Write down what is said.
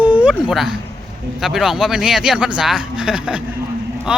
นพุ้นน่ะ ครับพี่น้อง ว่าเป็นแห่เทียนพรรษา อ๋